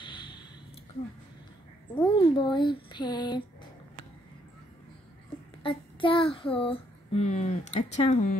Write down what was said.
Good morning, friends. अच्छा हो। अच्छा हूँ।